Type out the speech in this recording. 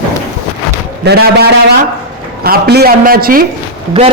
धडा 12वा, आपली अन्नाची गरज.